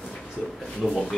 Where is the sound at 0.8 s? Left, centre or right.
Centre.